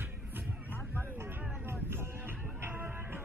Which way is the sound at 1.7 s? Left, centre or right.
Right.